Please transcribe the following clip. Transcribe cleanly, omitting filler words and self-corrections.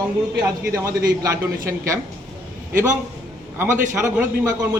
অঙ্গরূপে আজকের আমাদের এই blood donation camp এবং আমাদের সারা ভারত বীমা কর্ম।